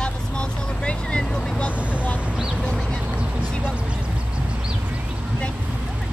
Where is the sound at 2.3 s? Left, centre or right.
Centre.